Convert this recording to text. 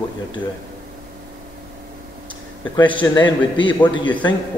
What you're doing. The question then would be, what do you think